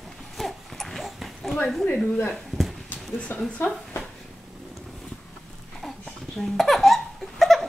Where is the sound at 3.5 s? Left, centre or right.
Left.